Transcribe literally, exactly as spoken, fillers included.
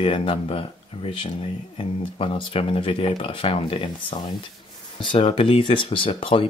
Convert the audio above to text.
The number originally in when I was filming the video, but I found it inside. So I believe this was a poly.